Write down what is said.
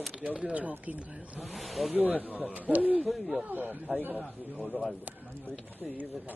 여기는 저긴가요? 여기는 소용이 없고 바위가 없이 올라가는데 그렇게 200.